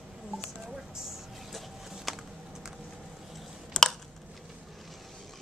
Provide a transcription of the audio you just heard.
And this is how it works.